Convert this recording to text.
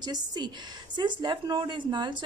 Is C. Since left node is null, so